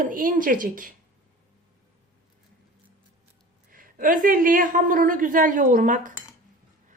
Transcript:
İncecik. Özelliği hamurunu güzel yoğurmak.